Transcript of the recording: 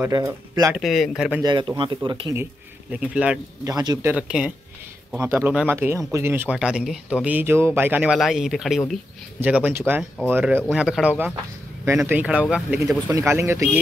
और प्लाट पे घर बन जाएगा तो वहाँ पे तो रखेंगे, लेकिन फ़िलहाल जहाँ जुपिटर रखे हैं वहाँ पे आप लोग नजर मत करिए, हम कुछ दिन में इसको हटा देंगे। तो अभी जो बाइक आने वाला है यहीं पे खड़ी होगी, जगह बन चुका है और वो यहाँ पे खड़ा होगा, वैन तो यहीं खड़ा होगा, लेकिन जब उसको निकालेंगे तो ये।